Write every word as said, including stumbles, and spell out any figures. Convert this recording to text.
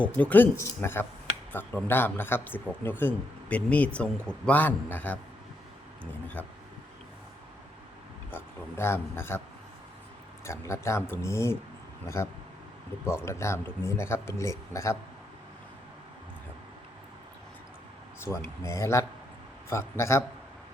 หก นิ้วครึ่งนะครับ ฝักรวมด้ามนะครับ สิบหก นิ้วครึ่ง เป็นมีดทรงขุดว่านนะครับ นี่นะครับ ฝักรวมด้ามนะครับ กันรัดด้ามตรงนี้นะครับหรือปลอกรัดด้ามตรงนี้นะครับ เป็นเหล็กนะครับ นะครับ ส่วนแหมรัดฝักนะครับ